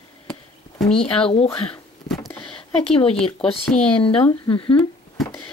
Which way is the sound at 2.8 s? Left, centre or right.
Left.